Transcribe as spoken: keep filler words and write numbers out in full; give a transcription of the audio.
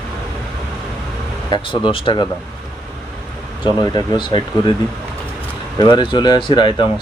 একশো দশ টাকা দাম। চলো এটাকেও সাইড করে দিই। এবারে চলে আসি রায়তা।